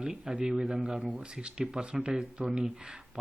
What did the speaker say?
అదేవిధంగా 60%తోని.